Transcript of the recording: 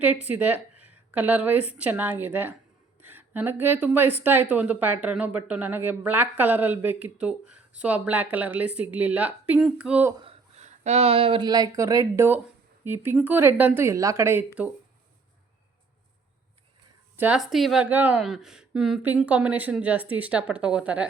Rates ಇದೆ, colour wise ಚೆನ್ನಾಗಿದೆ. ನನಗೆ ತುಂಬ ಇಷ್ಟ ಆಯಿತು ಒಂದು ಪ್ಯಾಟ್ರನು. ಬಟ್ ನನಗೆ ಬ್ಲ್ಯಾಕ್ ಕಲರಲ್ಲಿ ಬೇಕಿತ್ತು. ಸೊ ಆ ಬ್ಲ್ಯಾಕ್ ಕಲರಲ್ಲಿ ಸಿಗಲಿಲ್ಲ. Pink, like red, ಈ ಪಿಂಕು ರೆಡ್ ಅಂತೂ ಎಲ್ಲ ಕಡೆ ಇತ್ತು ಜಾಸ್ತಿ. ಇವಾಗ ಪಿಂಕ್ ಕಾಂಬಿನೇಷನ್ ಜಾಸ್ತಿ ಇಷ್ಟಪಟ್ಟು ತೊಗೋತಾರೆ.